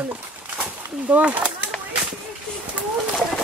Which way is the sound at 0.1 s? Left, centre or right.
Right.